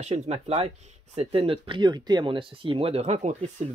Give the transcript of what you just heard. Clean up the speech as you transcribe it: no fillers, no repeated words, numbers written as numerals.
Chaîne du McFly, c'était notre priorité à mon associé et moi de rencontrer Sylvain.